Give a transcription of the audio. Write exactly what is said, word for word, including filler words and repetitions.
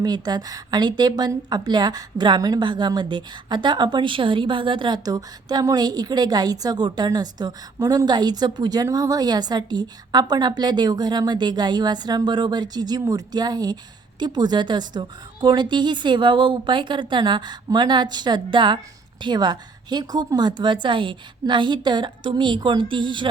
मिळतात आणि ते पण आपल्या ग्रामीण भागामध्ये. आता आपण शहरी भागात राहतो, त्यामुळे इकडे गाईचा गोठा नसतो, म्हणून गाईचं पूजन व्हावं यासाठी आपण आपल्या देवघरामध्ये गाई वासरांबरोबरची जी मूर्ती आहे ती पूजत असतो. कोणतीही सेवा व उपाय करताना मनात श्रद्धा ठेवा, हे खूप महत्त्वाचं आहे. नाहीतर तुम्ही कोणतीही श्र.